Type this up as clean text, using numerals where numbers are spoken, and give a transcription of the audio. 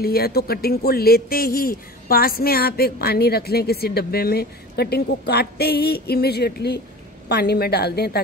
लिया है तो कटिंग को लेते ही पास में आप एक पानी रख लें किसी डब्बे में, कटिंग को काटते ही इमीडिएटली पानी में डाल दें।